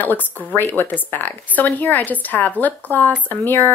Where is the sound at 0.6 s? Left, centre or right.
Left.